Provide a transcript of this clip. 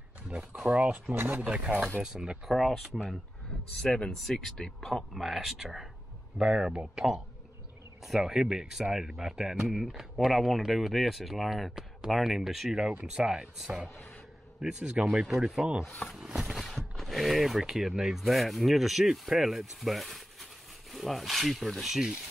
The Crosman, what do they call this? And the Crosman 760 Pumpmaster variable pump. So he'll be excited about that. And what I want to do with this is learn him to shoot open sights. So this is going to be pretty fun. Every kid needs that. And you'll shoot pellets, but a lot cheaper to shoot.